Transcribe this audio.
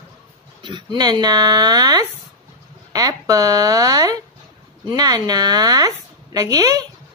Nanas, apple, nanas. Lagi?